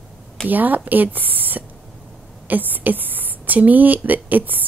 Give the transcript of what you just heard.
Yep, it's to me, it's